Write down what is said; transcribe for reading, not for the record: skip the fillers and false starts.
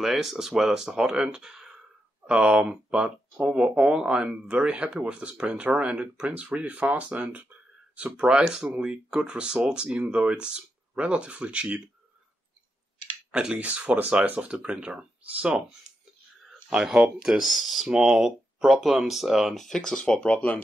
As well as the hotend. But overall, I'm very happy with this printer, and it prints really fast and surprisingly good results, even though it's relatively cheap, at least for the size of the printer. So I hope this small problems and fixes for problems.